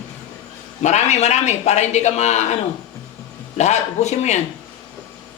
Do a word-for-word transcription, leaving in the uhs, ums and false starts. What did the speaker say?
Marami, marami. Para hindi ka ma, ano. Lahat, ubusin mo yan.